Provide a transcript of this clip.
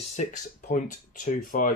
6.25